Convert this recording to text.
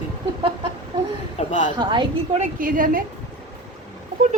আর ভাত। খায় কি করে কে জানে।